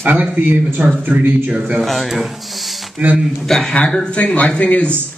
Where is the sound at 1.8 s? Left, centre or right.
Centre.